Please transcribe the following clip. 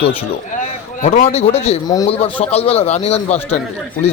ছিল। ঘটনাটি ঘটেছে মঙ্গলবার সকালবেলা রানীগঞ্জ বাসস্ট্যান্ডে। পুলিশ।